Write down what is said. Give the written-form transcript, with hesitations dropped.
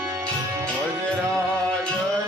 Vrajraj.